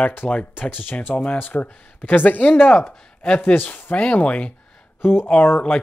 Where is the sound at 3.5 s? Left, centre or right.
Left.